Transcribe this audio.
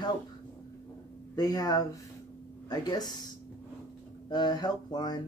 Help. They have, I guess, a helpline.